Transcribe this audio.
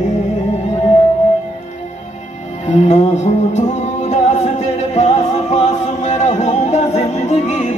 ना हूँ तू उदास, तेरे पास पास मैं रहूंगा जिंदगी।